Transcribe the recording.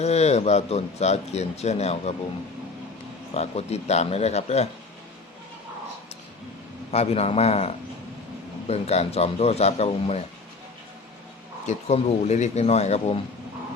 อบ่าวต้นสาวเจียน Channel ครับผม ฝากกดติดตามด้วยนะครับเด้อ พาพี่น้องมา เบิ่งการซ่อมโทรศัพท์ครับผมมื้อนี้ เก็บความรู้เล็กๆน้อยๆครับผม